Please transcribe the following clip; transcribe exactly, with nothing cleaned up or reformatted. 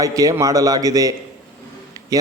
ಆಯ್ಕೆ ಮಾಡಲಾಗಿದೆ.